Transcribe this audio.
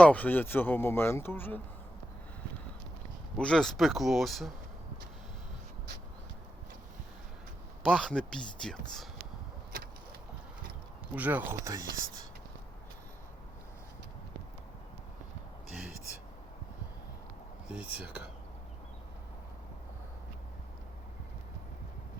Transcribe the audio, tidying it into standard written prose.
Дождався я цього моменту вже. Уже спеклося. Пахне піздець. Уже охота їсти. Дивіться. Дивіться яка.